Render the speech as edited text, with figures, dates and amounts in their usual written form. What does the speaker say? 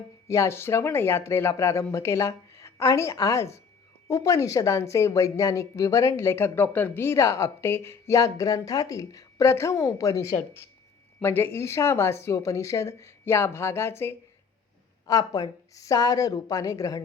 या श्रवण यात्रेला प्रारंभ केला आणि आज उपनिषदांचे वैज्ञानिक विवरण लेखक डॉक्टर वीरा आपटे या ग्रंथातील प्रथम उपनिषद म्हणजे ईशावास्योपनिषद या भागाचे आपण सार रूपाने ग्रहण.